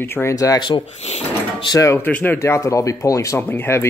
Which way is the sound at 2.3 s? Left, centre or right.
Left.